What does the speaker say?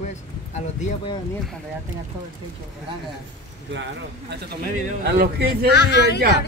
Pues a los días voy a venir cuando ya tenga todo el techo, ¿verdad? Claro, hasta tomé video. A los 15 días ya.